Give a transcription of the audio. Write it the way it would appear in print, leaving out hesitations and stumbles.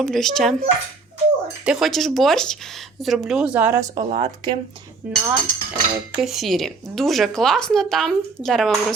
Зроблю ще. Ти хочеш борщ? Зроблю зараз оладки на кефірі. Дуже класно там. Зараз вам.